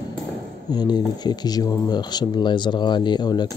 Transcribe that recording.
يعني كيجيهم خشب الليزر غالي اولا.